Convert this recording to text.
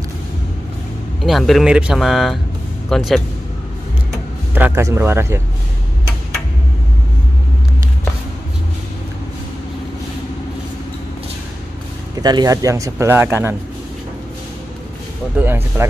Ini hampir mirip sama konsep Traga Sumber Waras ya. Kita lihat yang sebelah kanan. Untuk yang sebelah